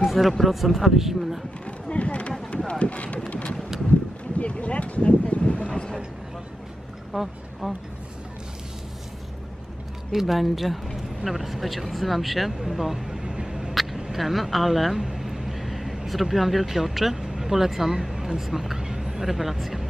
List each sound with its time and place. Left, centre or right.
0.0 s speech: centre
1.7 s a sound: left
2.7 s speech: left
3.3 s wind: left
4.4 s a sound: left
7.1 s speech: centre
10.2 s speech: centre
13.2 s a sound: right
14.1 s speech: centre
15.0 s vehicle: centre
16.1 s speech: centre